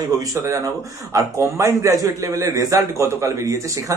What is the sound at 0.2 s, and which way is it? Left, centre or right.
A man's voice, right.